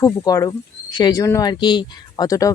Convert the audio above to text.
খুব গরম, সেই জন্য আর কি অতটাও।